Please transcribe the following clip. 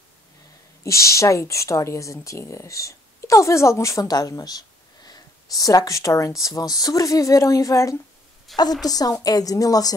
E cheio de histórias antigas. E talvez alguns fantasmas. Será que os Torrance vão sobreviver ao inverno? A adaptação é de